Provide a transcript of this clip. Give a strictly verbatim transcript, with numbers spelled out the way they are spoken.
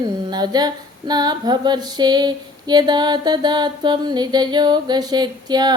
నజ నాభవర్షే యదా తదా త్వం నిజయోగశక్త్యా.